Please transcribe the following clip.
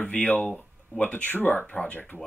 Reveal what the true art project was.